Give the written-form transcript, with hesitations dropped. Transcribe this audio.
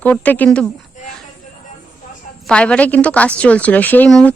করতে কিন্তু ফাইবারে কিন্তু কাজ চলছিল। সেই মুহূর্তে।